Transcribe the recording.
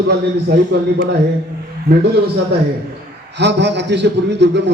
Colony आणि Sai colony पण आहे, मेंढोली वसाहत आहे. हा भाग अतिशय पूर्वी दुर्गम.